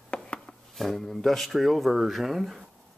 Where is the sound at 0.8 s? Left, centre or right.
Centre.